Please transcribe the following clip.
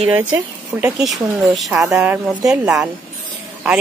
রয়েছে ফুলটা কি সুন্দর, সাদার মধ্যে লাল। আর।